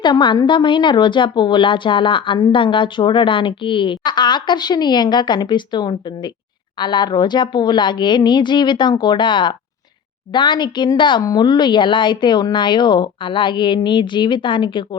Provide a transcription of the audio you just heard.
అందమైన రోజా పువ్వులా చాలా అందంగా చూడడానికి ఆకర్షణీయంగా కనిపిస్తూ ఉంటుంది. అలా రోజా పువ్వులాగే నీ జీవితం కూడా దాని కింద ముళ్ళు ఎలా అయితే ఉన్నాయో అలాగే నీ జీవితానికి కూడా.